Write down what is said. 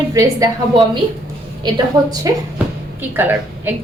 Dress দেখাবো আমি। এটা হচ্ছে কি কালার?